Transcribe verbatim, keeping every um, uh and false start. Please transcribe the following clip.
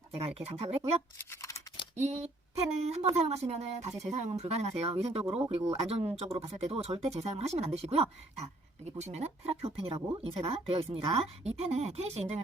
제가 이렇게 장착을 했고요. 이 펜은 한번 사용하시면 다시 재사용은 불가능하세요. 위생적으로 그리고 안전적으로 봤을 때도 절대 재사용을 하시면 안 되시고요. 자, 여기 보시면은 테라퓨어 펜이라고 인쇄가 되어 있습니다. 이 펜은 케이씨 인증을